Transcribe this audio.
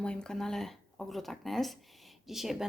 Moim kanale Ogród Agnes. Dzisiaj będę